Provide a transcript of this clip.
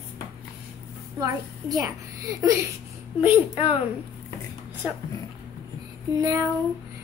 Like, yeah. But, so now.